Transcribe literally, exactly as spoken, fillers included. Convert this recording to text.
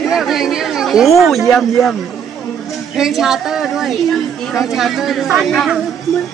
โอ้เยี่ยมเยี่ยม เพลงชาร์เตอร์ด้วยเพลงชาร์เตอร์ด้วย